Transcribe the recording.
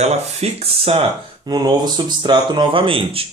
Ela fixar no novo substrato novamente.